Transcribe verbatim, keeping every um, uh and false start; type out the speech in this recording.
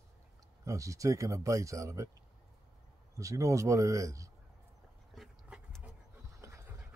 Oh, she's taking a bite out of it. So she knows what it is.